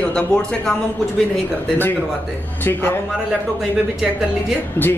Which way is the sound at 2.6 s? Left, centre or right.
Left.